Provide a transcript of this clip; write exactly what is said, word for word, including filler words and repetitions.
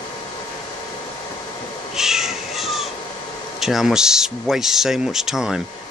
Jeez. Do you know, I must waste so much time.